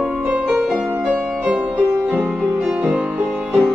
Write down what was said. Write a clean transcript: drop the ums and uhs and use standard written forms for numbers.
(no speech)